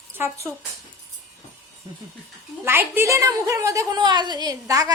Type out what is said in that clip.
ছাপছুপ। Light দিলে না মুখের মধ্যে কোনো দাগ।